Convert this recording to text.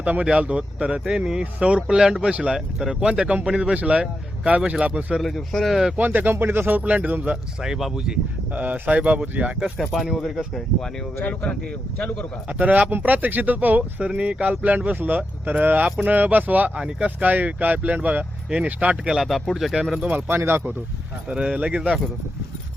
शेतामध्ये आलतो, तर त्यांनी सौर प्लॅन्ट बसलाय. तर कोणत्या कंपनीत बसलाय, काय बसला, आपण सरला. सर, कोणत्या कंपनीचा सौर प्लॅन्ट आहे तुमचा? साई बाबूजी. साईबाबूजी. कसं काय पाणी वगैरे कसं काय? पाणी वगैरे. चालू करू का? तर आपण प्रात्यक्षिकच पाहू. सरनी काल प्लॅन्ट बसलं, तर आपण बसवा आणि कसं काय काय प्लॅन्ट बघा. यांनी स्टार्ट केला. आता पुढच्या कॅमेऱ्यात तुम्हाला पाणी दाखवतो, तर लगेच दाखवतो.